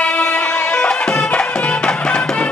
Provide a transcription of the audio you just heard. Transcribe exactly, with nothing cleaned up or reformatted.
(no speech)